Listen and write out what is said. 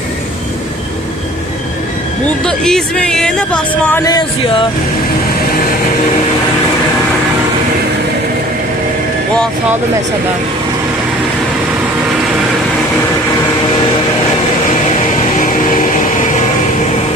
Burada İzmir yerine Basmane yazıyor. Bu hatalı mesela.